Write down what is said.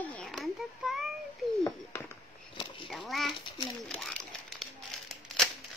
Hair on the Barbie. The last mini bag.